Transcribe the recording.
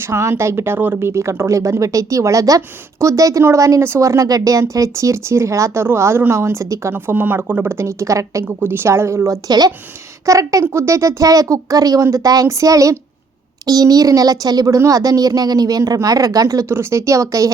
ಶಾಂತ ಆಗಿಬಿಟ್ಟಾರು. ಅವ್ರ BP ಕಂಟ್ರೋಲಿಗೆ ಬಂದುಬಿಟ್ಟೈತಿ. ಒಳಗೆ ಕುದ್ದೈತಿ ನೋಡುವ ನಿನ್ನ ಸುವರ್ಣಗಡ್ಡೆ ಅಂಥೇಳಿ ಚೀರ್ ಚೀರ್ ಹೇಳತ್ತಾರು. ಆದರೂ ನಾವು ಒಂದು ಸತಿ ಕನ್ಫರ್ಮ್ ಮಾಡ್ಕೊಂಡು ಬಿಡ್ತೀನಿ, ಈಕಿ ಕರೆಕ್ಟಾಗಿ ಕುದಿಸ್ಯಾಳೋ ಇಲ್ಲೋ ಅಂಥೇಳಿ. ಕರೆಕ್ಟಾಗಿ ಕುದ್ದೈತೆ ಅಂತ ಹೇಳಿ ಕುಕ್ಕರಿಗೆ ಒಂದು thanks ಹೇಳಿ ಈ ನೀರನ್ನೆಲ್ಲ ಚೆಲ್ಲಿ ಬಿಡುನು. ಅದ ನೀರಿನಾಗ ನೀವೇನಾರ ಮಾಡ್ರೆ ಗಂಟ್ಲು ತುರಿಸ್ತೈತಿ, ಅವಾಗ ಕೈ.